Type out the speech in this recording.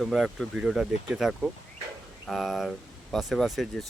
তোমরা একটু ভিডিওটা দেখতে থাকো। আর পাশে পাশে যে।